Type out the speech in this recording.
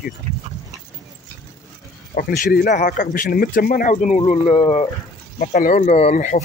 راك نشري له هكاك باش من تما نعاودو نولوا نطلعوا للحفره.